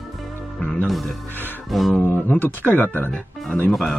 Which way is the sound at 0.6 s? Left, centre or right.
Left.